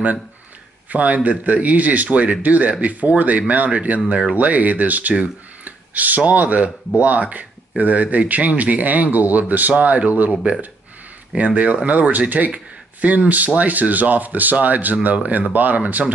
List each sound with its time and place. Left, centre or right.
0.8 s speech: right
11.3 s speech: right